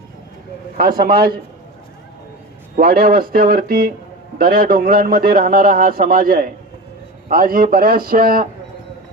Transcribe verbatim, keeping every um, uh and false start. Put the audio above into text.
हा समाज वाड्या वस्त्यावरती, दऱ्या डोंगरांमध्ये राहणारा हा समाज आहे. आजही बऱ्याचशा.